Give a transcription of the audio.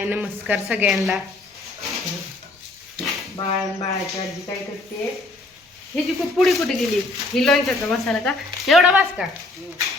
नमस्कार सगळ्यांना. बाळ बाळाची आजी काय करते? ह्याची खूप पुडी कुठे गेली? ही लोणच्याचा मसाला का? एवढा वास का?